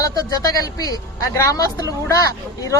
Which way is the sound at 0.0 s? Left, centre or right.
Left.